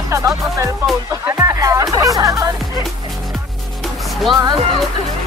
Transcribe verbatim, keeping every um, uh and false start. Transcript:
Shout out sa cellphone. One, two, three.